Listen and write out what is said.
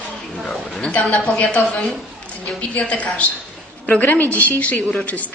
Dobry. Witam na Powiatowym Dniu Bibliotekarza. W programie dzisiejszej uroczystości.